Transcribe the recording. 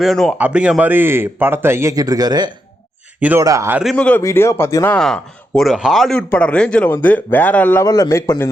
வேணும் அப்படிங்கிற மாதிரி படத்தை இயக்கிட்டு இருக்காரு. இதோட அறிமுக வீடியோ பார்த்தீங்கன்னா ஒரு ஹாலிவுட் படம் ரேஞ்சில் வந்து வேற லெவலில் மேக்.